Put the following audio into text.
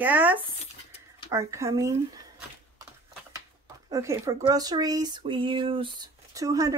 Guests are coming. Okay, for groceries, we use 200.